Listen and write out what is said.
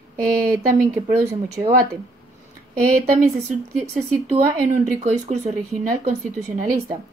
También que produce mucho debate. También se sitúa en un rico discurso regional constitucionalista.